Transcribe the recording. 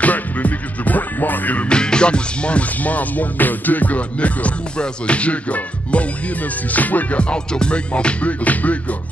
Back to the niggas that break my enemies. Got his minds wantin' a digger, nigga. Smooth as a jigger. Low Hennessy swigger, out to make my bigger, bigger.